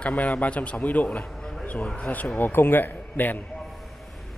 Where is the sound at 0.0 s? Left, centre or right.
Left.